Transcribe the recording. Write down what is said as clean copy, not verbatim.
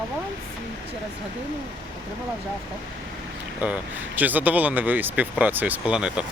Аванс і через годину отримала вже авто. Чи задоволені ви співпрацею з Планета?